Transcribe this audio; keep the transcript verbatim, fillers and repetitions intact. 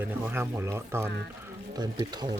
เนี่ยเขาห้ามหัวเราะตอนตอนปิดทอง